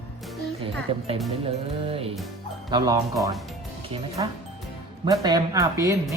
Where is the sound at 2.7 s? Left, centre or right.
Centre.